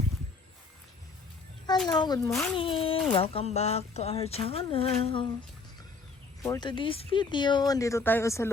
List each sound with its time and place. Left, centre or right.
1.9 s speech: centre
6.4 s speech: centre